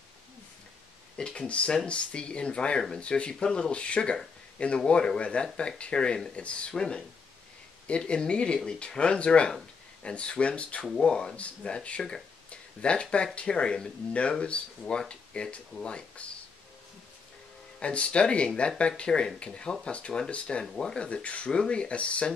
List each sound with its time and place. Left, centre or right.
1.1 s speech: centre
17.7 s speech: left